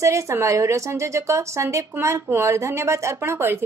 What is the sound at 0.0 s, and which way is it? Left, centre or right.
Speech, right.